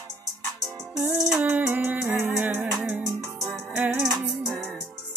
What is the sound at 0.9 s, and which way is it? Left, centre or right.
Music, centre.